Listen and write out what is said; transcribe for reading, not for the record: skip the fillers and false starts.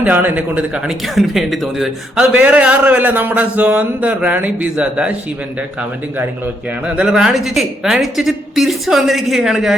ആണ് എന്നെ കൊണ്ട് ഇത് കാണിക്കാൻ വേണ്ടി തോന്നിയത്. അത് വേറെ ആരുടെ അല്ല, നമ്മുടെ സ്വന്തം റാണി ബി സദാശിവന്റെ കമന്റും കാര്യങ്ങളും ഒക്കെയാണ്. എന്തായാലും റാണി ചേച്ചി തിരിച്ചു വന്നിരിക്കുകയാണ്.